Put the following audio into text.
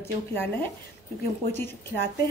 बच्चे को खिलाना है, क्योंकि हम कोई चीज़ खिलाते हैं।